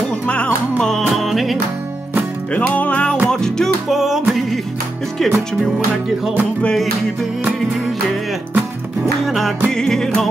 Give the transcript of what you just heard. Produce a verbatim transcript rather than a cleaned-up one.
My money, and all I want you to do for me is give it to me when I get home, baby. Yeah, when I get home.